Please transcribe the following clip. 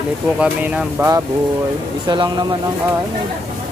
Bili po kami ng baboy. Isa lang naman ang ano.